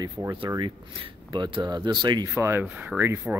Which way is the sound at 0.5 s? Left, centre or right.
Right.